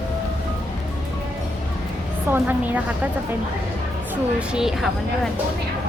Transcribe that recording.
โซนทางนี้นะคะก็จะเป็น ซูชิค่ะเพื่อนๆ